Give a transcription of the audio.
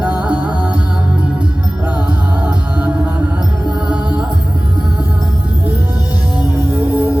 ปรารถนา